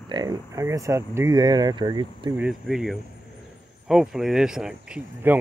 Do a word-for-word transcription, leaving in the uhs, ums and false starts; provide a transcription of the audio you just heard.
Damn, I guess I'll do that after I get through this video. Hopefully this will keep going.